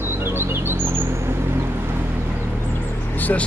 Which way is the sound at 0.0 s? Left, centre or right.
Right.